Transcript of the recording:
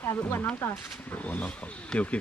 ไปอวดน้องต่อ ไปอวดน้องต่อ โอเค โอเค.